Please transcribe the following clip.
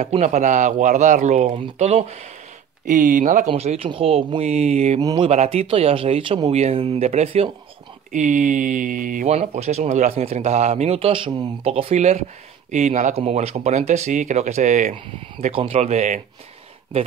Cuna para guardarlo todo. Y nada, como os he dicho, un juego muy, muy baratito, ya os he dicho, muy bien de precio. Y bueno, pues eso, una duración de 30 minutos, un poco filler y nada, con muy buenos componentes y creo que es de control de.